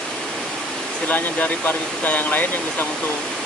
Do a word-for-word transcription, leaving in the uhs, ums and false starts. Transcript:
Istilahnya dari pariwisata yang lain yang bisa untuk.